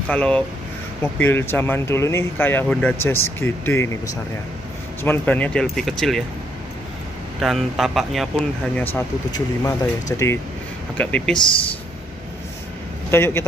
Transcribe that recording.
Kalau mobil zaman dulu nih kayak Honda Jazz GD ini besarnya. Cuman bannya dia lebih kecil ya. Dan tapaknya pun hanya 175 ya, jadi agak tipis. Udah yuk kita.